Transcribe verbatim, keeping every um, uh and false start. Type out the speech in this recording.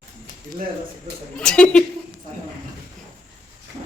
ಇಲ್ಲೇ ಎಲ್ಲ ಸಿಗ್ತದೆ ಸರ್. ಸಾಕು.